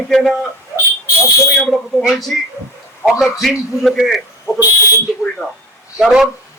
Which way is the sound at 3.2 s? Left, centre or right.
Centre.